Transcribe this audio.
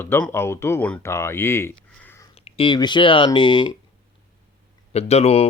అర్థం అవుతూ ఉంటాయి. ఈ విషయాన్ని పెద్దలు.